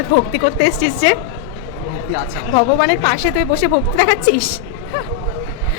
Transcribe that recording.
ভক্তি করতে এসছিস যে? ভগবানের পাশে তুই বসে ভক্তি দেখাচ্ছিস।